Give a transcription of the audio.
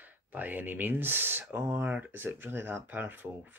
by any means, or is it really that powerful?